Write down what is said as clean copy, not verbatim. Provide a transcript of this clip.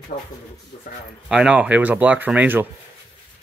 Tell from the sound. I know, it was a block from Angel.